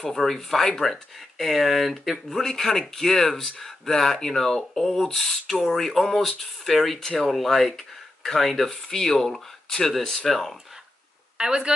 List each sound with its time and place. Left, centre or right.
0.0 s speech: centre
11.3 s speech: right